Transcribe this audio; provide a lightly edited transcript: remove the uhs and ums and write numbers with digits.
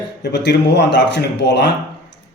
இப்போ திரும்பவும் அந்த ஆப்ஷனுக்கு போகலாம்.